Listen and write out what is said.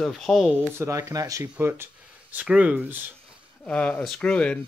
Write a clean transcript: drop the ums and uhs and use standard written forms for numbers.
Of holes that I can actually put screws, a screw in.